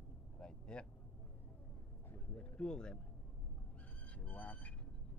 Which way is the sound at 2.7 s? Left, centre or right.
Centre.